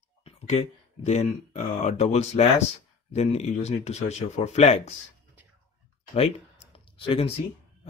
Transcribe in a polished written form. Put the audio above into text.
Okay, then a double slash, then you just need to search here for flags, right? So you can see.